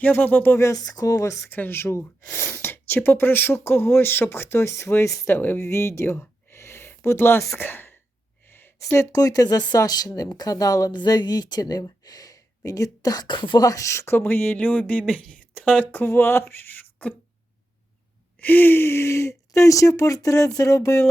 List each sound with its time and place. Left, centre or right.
0.0 s speech: left
0.5 s speech: left
0.8 s speech: left
1.5 s speech: left
5.0 s speech: left
5.3 s speech: left
9.1 s speech: left
14.2 s speech: left
16.1 s speech: left
18.3 s speech: left
19.5 s speech: left